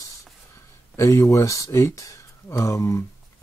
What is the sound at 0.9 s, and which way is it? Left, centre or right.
Speech, left.